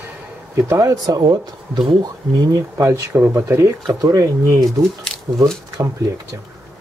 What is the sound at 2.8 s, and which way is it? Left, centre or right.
Speech, right.